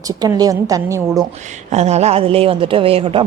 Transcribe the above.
சிக்கன்லேயே வந்து தண்ணி விடும். அதனால் அதிலே வந்துட்டு வேகட்டும்.